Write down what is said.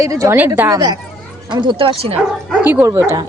অনেক দাম। আমি ধরতে পারছি না। কি করবো এটা?